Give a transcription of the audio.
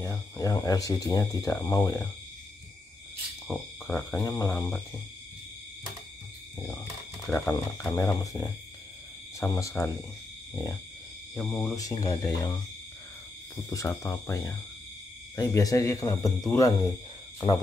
Ya, yang LCD-nya tidak mau ya. Kok gerakannya melambat ya? Ya, gerakan kamera maksudnya sama sekali ya. Ya mulus sih, nggak ada yang putus atau apa ya. Tapi biasanya dia kena benturan nih, kena.